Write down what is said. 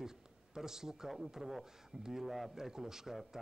Prsluka upravo bila ekološka.